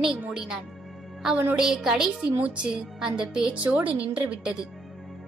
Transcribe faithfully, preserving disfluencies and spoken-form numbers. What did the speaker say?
மூடினான். அவனுடைய கடைசி மூச்சு அந்த பேச்சோடு நின்றுவிட்டது.